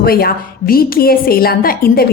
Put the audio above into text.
சுவையாக வீட்லேயே செய்யலாம் தான் இந்த.